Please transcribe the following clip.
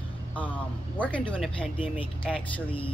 Working during the pandemic actually